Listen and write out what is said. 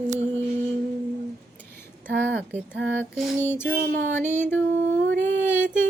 থাক থাক নিজ মনে দূরেতে।